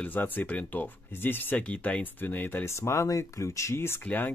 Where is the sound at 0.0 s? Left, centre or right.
Left.